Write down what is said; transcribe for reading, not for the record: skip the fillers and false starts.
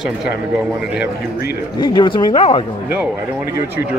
Some time ago. I wanted to have you read it. You can give it to me now. I can read it. No, I don't want to give it to you.